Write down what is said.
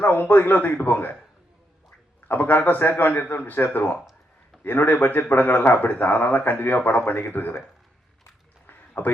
9 kilo தூக்கிட்டு போங்க. அப்போ கரெக்டாக சேர்க்க வேண்டிய இடத்துல கொண்டு சேர்த்துருவோம். என்னுடைய பட்ஜெட் படங்கள் எல்லாம் அப்படி தான். அதனால தான் கண்டினியூவாக படம் பண்ணிக்கிட்டு இருக்கிறேன். அப்போ.